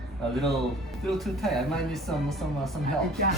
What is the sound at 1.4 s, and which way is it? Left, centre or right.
Speech, centre.